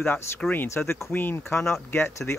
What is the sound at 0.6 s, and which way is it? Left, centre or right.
Speech, left.